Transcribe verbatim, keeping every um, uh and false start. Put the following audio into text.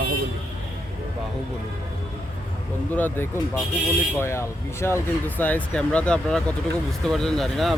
বাহুবলী, বাহুবলী। বন্ধুরা দেখুন বাহুবলী কয়াল, বিশাল কিন্তু সাইজ। ক্যামেরাতে আপনারা কতটুকু বুঝতে পারছেন জানি না।